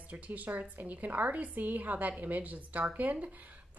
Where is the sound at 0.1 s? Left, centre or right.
Right.